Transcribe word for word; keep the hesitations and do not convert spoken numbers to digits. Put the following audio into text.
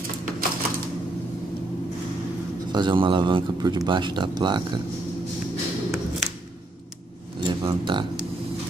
Vou fazer uma alavanca por debaixo da placa, levantar.